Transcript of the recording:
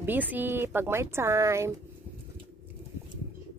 Busy, pag may time.